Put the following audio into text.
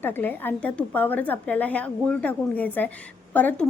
टाकलं आहे आणि त्या तुपावरच आपल्याला ह्या गूळ टाकून घ्यायचा आहे. परत.